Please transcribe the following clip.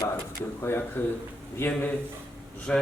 Barw, tylko jak wiemy, że